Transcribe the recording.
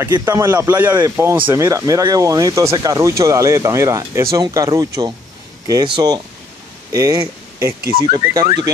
Aquí estamos en la playa de Ponce. Mira, mira qué bonito ese carrucho de aleta. Mira, eso es un carrucho que eso es exquisito. Este carrucho tiene